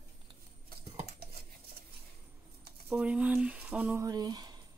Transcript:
পৰিমাণ অনুসৰি।